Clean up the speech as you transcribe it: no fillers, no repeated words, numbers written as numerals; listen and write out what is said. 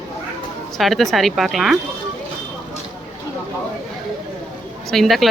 So அடுத்த சாரீ பார்க்கலாம். So இந்த கலர்.